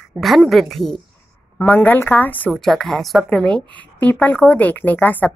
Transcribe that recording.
धन वृद्धि मंगल का सूचक है। स्वप्न में पीपल को देखने का।